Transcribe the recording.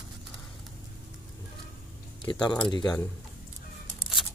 Kita mandikan.